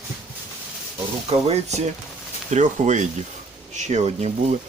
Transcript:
Рукавиці трьох видів. Ще одні були.